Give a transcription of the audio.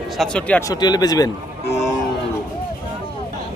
67 68 হলে বেচবেন।